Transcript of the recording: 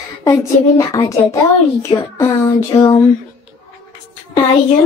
Jimin आ जाता है और जो।